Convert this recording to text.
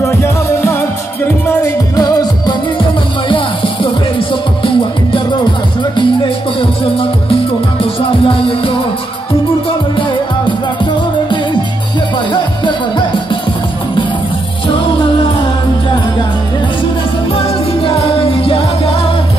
Ya memang gerimare giros panina mamaya Toreri sopa kuah indaro selagi ne to sema ko ko saya yeko kubur ko yae Allah ko. Cobalah jaga yang sudah semestinya dijaga.